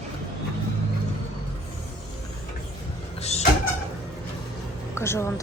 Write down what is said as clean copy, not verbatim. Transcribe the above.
Що? Покажу вам.